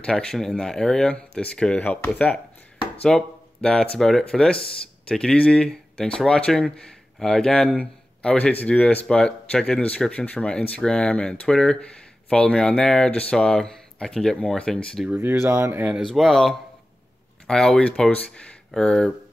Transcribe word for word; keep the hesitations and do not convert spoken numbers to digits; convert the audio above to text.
Protection in that area. This could help with that. So that's about it for this. Take it easy. Thanks for watching. Uh, again, I always hate to do this, but check in the description for my Instagram and Twitter. Follow me on there just so I can get more things to do reviews on. And as well, I always post or